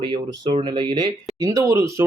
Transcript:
ஒரு சூழ்நிலையிலே இந்த ஒரு.